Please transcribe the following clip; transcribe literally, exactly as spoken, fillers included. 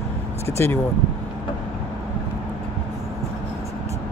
Let's continue on.